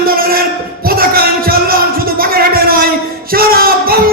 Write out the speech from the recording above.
আন্দোলনের পতাকা ইনশাআল্লাহ শুধু বাগেরহাটে নয়, সারা।